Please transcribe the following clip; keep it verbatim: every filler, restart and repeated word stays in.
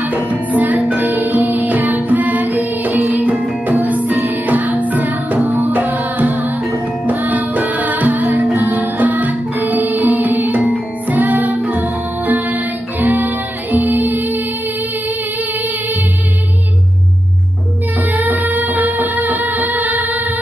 Setiap hari ku siram semua mawar melati, semuanya indah.